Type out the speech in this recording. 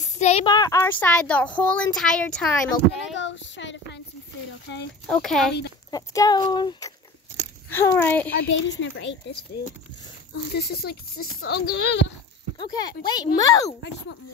Stay by our side the whole entire time, okay? I'm gonna go try to find some food, okay? Okay. Let's go. All right. Our babies never ate this food. Oh, this is so good. Okay, wait, move! I just want more.